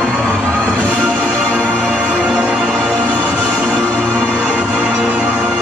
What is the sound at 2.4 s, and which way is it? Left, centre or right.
Music, right.